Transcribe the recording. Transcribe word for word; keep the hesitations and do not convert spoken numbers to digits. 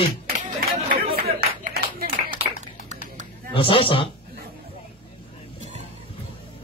Na sasa.